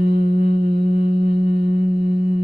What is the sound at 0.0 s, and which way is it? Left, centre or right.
Music, right.